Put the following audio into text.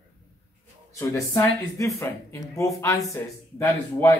So the sign is different in both answers. That is why.